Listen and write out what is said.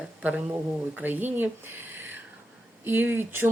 Перемогу Україні. І чому?